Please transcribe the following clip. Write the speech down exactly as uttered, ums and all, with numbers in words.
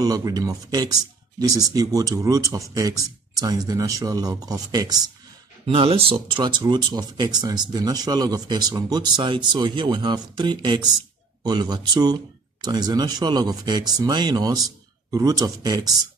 Logarithm of x. This is equal to root of x times the natural log of x. Now let's subtract root of x times the natural log of x from both sides. So here we have three x all over two times the natural log of x minus root of x.